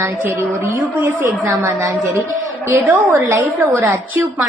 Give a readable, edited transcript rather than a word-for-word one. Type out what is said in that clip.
சரி, ஒரு யூபிஎஸ்சி எக்ஸாமா இருந்தாலும் சரி, ஏதோ ஒரு லைஃப்ல ஒரு அச்சீவ்.